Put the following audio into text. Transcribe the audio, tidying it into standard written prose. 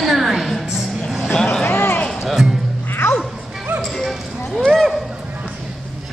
Night.